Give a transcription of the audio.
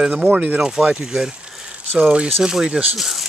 In the morning they don't fly too good. So you simply just